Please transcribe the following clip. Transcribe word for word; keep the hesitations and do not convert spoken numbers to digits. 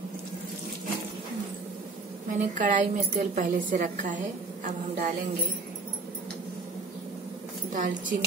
मैंने कढ़ाई में तेल पहले से रखा है। अब हम डालेंगे दालचीनी।